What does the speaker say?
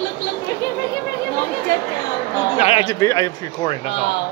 Look, look, right here, right here, right here. No, just I am recording, that's all.